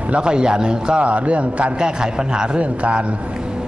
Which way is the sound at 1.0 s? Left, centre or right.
Right.